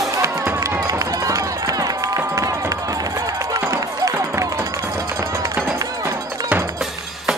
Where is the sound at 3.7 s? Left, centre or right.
Right.